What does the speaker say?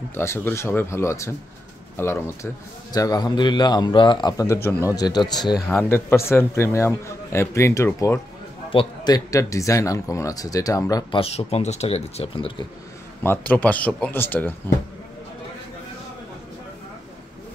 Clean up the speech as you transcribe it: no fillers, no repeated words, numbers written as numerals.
তো আশা করি সবাই ভালো আছেন আল্লাহর রহমতে। যাক, আলহামদুলিল্লাহ, আমরা আপনাদের জন্য যেটা হচ্ছে 100% প্রিমিয়াম প্রিন্টের উপর প্রত্যেকটা ডিজাইন আনকমন আছে, যেটা আমরা 550 টাকা দিচ্ছি আপনাদেরকে, মাত্র 550 টাকা।